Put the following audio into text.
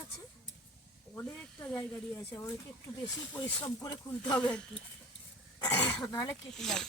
আছে, অনেকটা জায়গা নিয়ে আছে, অনেকে একটু বেশি পরিশ্রম করে খুলতে হবে আর কি, নাহলে কেটে যাবে।